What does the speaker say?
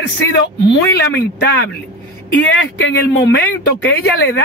Sido muy lamentable. Y es que en el momento que ella le da